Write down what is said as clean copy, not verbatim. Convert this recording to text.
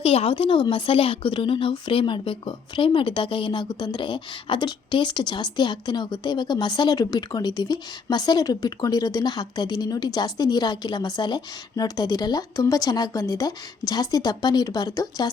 ಯಾವುದೇ ನಾವು ಮಸಾಲೆ ಹಾಕಿದ್ರೂ ನಾವು ಫ್ರೈ ಮಾಡಬೇಕು. ಫ್ರೈ ಮಾಡಿದಾಗ ಏನಾಗುತ್ತಂದರೆ ಅದ್ರ ಟೇಸ್ಟ್ ಜಾಸ್ತಿ ಆಗ್ತಾನೆ ಹೋಗುತ್ತೆ. ಇವಾಗ ಮಸಾಲೆ ರುಬ್ಬಿಟ್ಕೊಂಡಿದ್ದೀವಿ. ಮಸಾಲೆ ರುಬ್ಬಿಟ್ಕೊಂಡಿರೋದನ್ನು ಹಾಕ್ತಾಯಿದ್ದೀನಿ ನೋಡಿ. ಜಾಸ್ತಿ ನೀರು ಹಾಕಿಲ್ಲ ಮಸಾಲೆ, ನೋಡ್ತಾ ಇದ್ದೀರಲ್ಲ, ತುಂಬ ಚೆನ್ನಾಗಿ ಬಂದಿದೆ. ಜಾಸ್ತಿ ದಪ್ಪನೂ ಇರಬಾರ್ದು, ಜಾಸ್ತಿ.